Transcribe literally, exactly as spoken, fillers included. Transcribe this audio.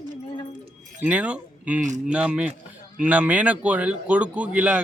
నేను ఉమ్, నా మే నా మేనకోడలు కొడుకు ఇలా.